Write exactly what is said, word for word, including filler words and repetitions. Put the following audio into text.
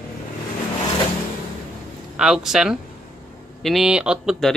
Aux send. Ini output dari